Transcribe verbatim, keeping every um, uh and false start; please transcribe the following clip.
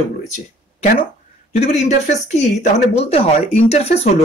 রয়েছে। কেন? যদি বলি ইন্টারফেস কি, তাহলে বলতে হয় ইন্টারফেস হলো।